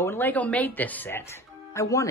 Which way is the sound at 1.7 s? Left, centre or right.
Left.